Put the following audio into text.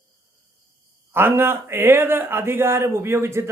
അങ്ങ് ഏത് അധികാരം ഉപയോഗിച്ചിട്ടാണ്?